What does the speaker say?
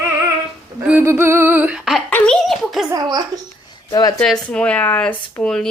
Bu, bu, bu. A mi nie pokazała. Dobra, to jest moja wspólnik.